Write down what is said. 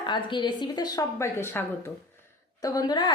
আজকে রেসিপিতে সবাইকে স্বাগত। তো বন্ধুরা,